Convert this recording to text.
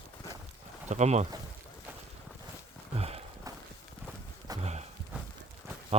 잠깐만.